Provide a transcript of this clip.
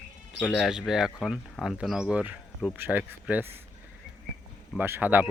চলে আসবে এখন আন্তনগর রূপসা এক্সপ্রেস বা সাদা।